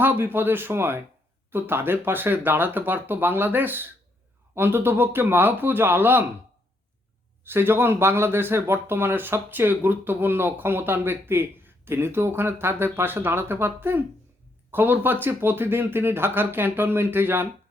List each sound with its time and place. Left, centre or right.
0.0 s speech: right
7.4 s speech: right